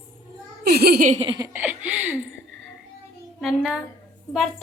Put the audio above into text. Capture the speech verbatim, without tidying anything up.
ನನ್ನ ಬರ್ತ.